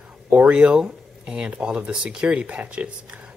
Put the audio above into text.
Oreo and all of the security patches.